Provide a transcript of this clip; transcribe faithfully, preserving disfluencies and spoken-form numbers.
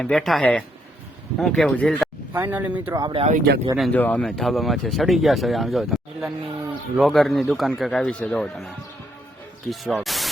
બેઠા હે. હું કેવું જીલ? ફાઇનલી મિત્રો, આપણે આવી ગયા ઘરે. જો અમે ધાબામાંથી ચડી ગયા છે. આમ જો તમે, મિલનની વ્લોગરની દુકાન કંઈક આવી છે. જો તમે કિસ્સો.